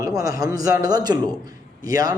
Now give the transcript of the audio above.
அதை ஹம்சான்னு தான் சொல்லுவோம். யான்னு.